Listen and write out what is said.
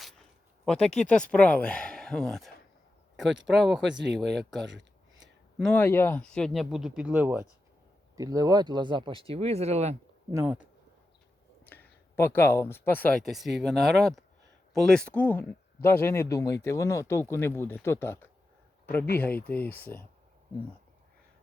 Отакі то справи. От. Хоч справа, хоч зліва, як кажуть. Ну, а я сьогодні буду підливати. Підливати, лоза почти визріла. Ну, от. Пока вам, спасайте свій виноград. По листку навіть не думайте, воно толку не буде. То так. Пробігаєте і все. От.